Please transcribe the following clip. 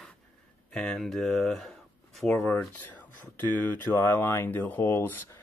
And forward to align the holes.